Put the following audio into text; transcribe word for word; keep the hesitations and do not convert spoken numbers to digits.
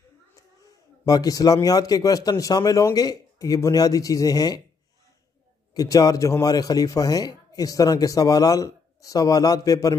बाकी इस्लामियात के क्वेश्चन शामिल होंगे। ये बुनियादी चीज़ें हैं कि चार जो हमारे खलीफा हैं, इस तरह के सवालात सवालात पेपर।